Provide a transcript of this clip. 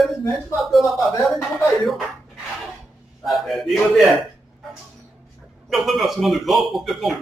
Infelizmente bateu na tabela e não caiu. Tá certo. E você? Eu fui pra cima do jogo porque foi um